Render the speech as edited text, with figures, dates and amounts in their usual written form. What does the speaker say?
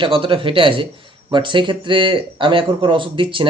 কতটা ফেটে আছে, বাট সেই ক্ষেত্রে আমি এখন কোনো ওষুধ দিচ্ছি না।